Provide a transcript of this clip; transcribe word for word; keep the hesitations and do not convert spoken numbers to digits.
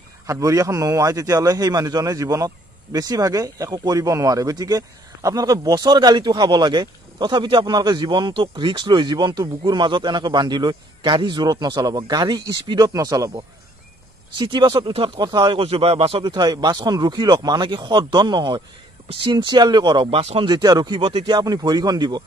হাত ভৰি এখন নোহোৱা হয়, তেতিয়াহ'লে সেই মানুহজনে জীৱনত বেছিভাগে একো কৰিব নোৱাৰে। গতিকে আপোনালোকে বছৰ গালিটো খাব লাগে, তথাপিতো আপোনালোকে জীৱনটোক ৰিস্ক লৈ, জীৱনটো বুকুৰ মাজত এনেকৈ বান্ধি লৈ গাড়ী জোৰত নচলাব, গাড়ী স্পীডত নচলাব। চিটি বাছত উঠাৰ কথাই কৈছোঁ বা বাছত উঠাই বাছখন ৰখি লওক, মানে কি সদন নহয়, চিনচিয়াৰলি কৰক। বাছখন যেতিয়া ৰখিব তেতিয়া আপুনি ভৰিখন দিব।